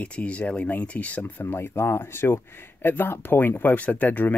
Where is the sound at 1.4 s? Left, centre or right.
Left.